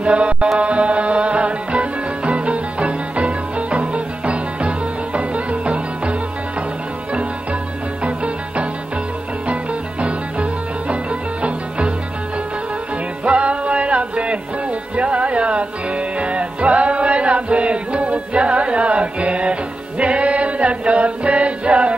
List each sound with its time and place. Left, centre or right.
0.0 s mantra: right
0.6 s music: right
8.0 s music: right
13.2 s music: right